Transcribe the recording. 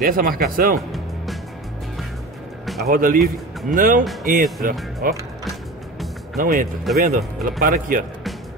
Dessa marcação, a roda livre não entra, ó. Não entra, tá vendo? Ela para aqui, ó.